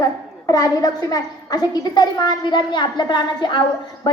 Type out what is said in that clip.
राणी लक्ष्मीबाई अशा कितीतरी महान वीरांनी आपल्या प्राणाची.